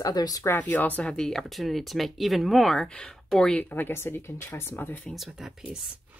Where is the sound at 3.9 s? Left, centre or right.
Left.